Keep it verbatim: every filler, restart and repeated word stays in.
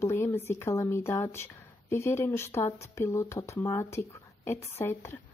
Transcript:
Problemas e calamidades, viverem no estado de piloto automático, etcétera.